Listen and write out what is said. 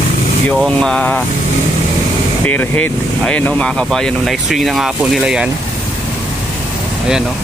Yung pierhead. Ayan no, mga kabayan, no, na-swing na nga po nila yan. Ayan no.